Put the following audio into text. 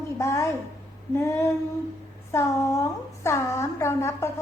กี่ใบ หนึ่ง สองสามเรานับประ